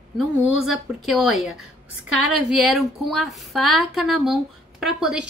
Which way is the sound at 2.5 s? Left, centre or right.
Centre.